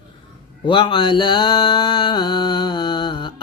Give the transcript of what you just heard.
ওয়া আলা।